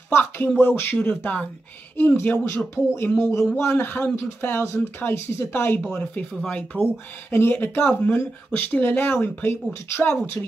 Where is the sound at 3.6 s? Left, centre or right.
Left.